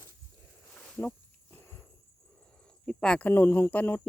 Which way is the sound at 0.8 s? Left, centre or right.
Centre.